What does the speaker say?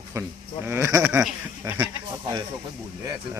พุ่น เขาขอโชคไปบุญเลยซื้อ